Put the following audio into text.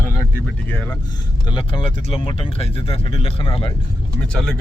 गाठी बिटी घ्यायला. तर लखनला तिथलं मटण खायचं, त्यासाठी लखन आलाय. मी चालले.